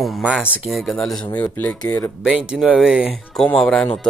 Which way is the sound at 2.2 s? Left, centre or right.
Centre.